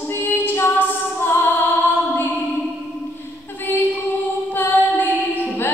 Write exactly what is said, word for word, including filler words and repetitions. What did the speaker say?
Víťaz slávny, vykúpených.